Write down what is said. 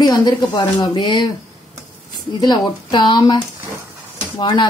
வந்திருக்கு பாருங்க, அப்படியே இதுல ஒட்டாம வானா.